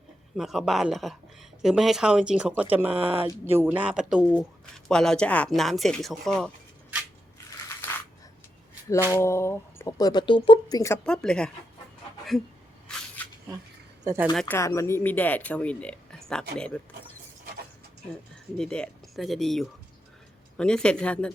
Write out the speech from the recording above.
มาเข้าบ้านแล้วค่ะ คือไม่ให้เข้าจริงๆเขาก็จะมาอยู่หน้าประตู กว่าเราจะอาบน้ำเสร็จเขาก็ รอพอเปิดประตูปุ๊บวิ่งขับปั๊บเลยค่ะ สถานการณ์วันนี้มีแดดค่ะมีแดดตากแดดแบบ มีแดดน่าจะดีอยู่ วันนี้เสร็จค่ะ